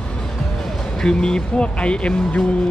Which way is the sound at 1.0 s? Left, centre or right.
Centre.